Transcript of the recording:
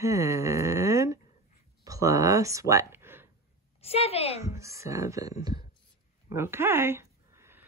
10 plus what? 7. 7. Okay.